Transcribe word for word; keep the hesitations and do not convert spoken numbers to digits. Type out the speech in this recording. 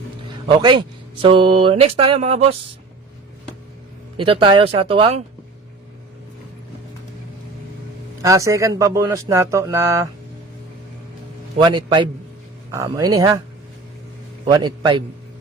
Okay, so next tayo mga boss. Dito tayo sa tuwang ah, second pa bonus nato na one eight five. Ah, mo ini ha. one eight five.